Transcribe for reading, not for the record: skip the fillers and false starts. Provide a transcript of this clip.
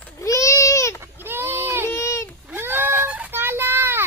Green, green, blue color.